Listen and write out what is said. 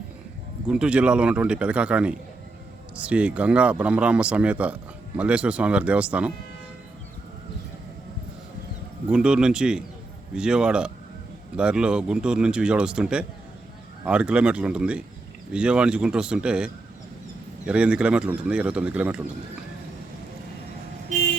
గుంటూరు జిల్లాలో ఉన్నటువంటి పెదకాకాని శ్రీ గంగా భ్రమరాంబ సమేత మల్లేశ్వర స్వామివారి దేవస్థానం. గుంటూరు నుంచి విజయవాడ దారిలో గుంటూరు నుంచి విజయవాడ వస్తుంటే 6 కిలోమీటర్లు ఉంటుంది. విజయవాడ నుంచి గుంటూరు వస్తుంటే 28 కిలోమీటర్లు ఉంటుంది, 29 కిలోమీటర్లు ఉంటుంది.